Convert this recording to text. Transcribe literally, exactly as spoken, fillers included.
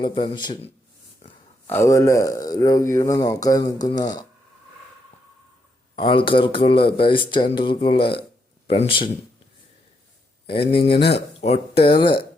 Pension, അതുപോലെ രോഗികളെ നോക്കാൻ നിൽക്കുന്ന ആൾക്കാർക്കുള്ള, ബൈസ്റ്റാൻഡർക്കുള്ള പെൻഷൻ എന്നിങ്ങനെ ഒട്ടേറെ.